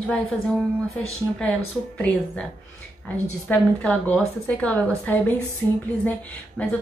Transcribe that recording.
Vai fazer uma festinha pra ela, surpresa. A gente espera muito que ela goste, eu sei que ela vai gostar, é bem simples, né? Mas eu